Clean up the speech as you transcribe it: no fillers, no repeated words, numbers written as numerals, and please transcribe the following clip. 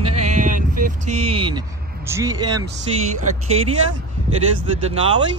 And 15 GMC Acadia. It is the Denali.